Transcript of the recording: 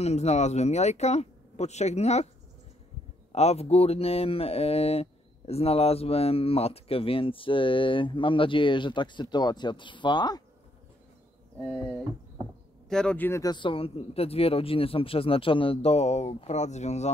Znalazłem jajka po 3 dniach, a w górnym znalazłem matkę, więc mam nadzieję, że tak sytuacja trwa. Te rodziny te dwie rodziny są przeznaczone do prac związanych.